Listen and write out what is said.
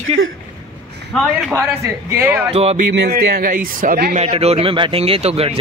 हाँ यार 12 से गए। तो अभी मिलते हैं गाइस, अभी मेटाडोर में बैठेंगे तो घर।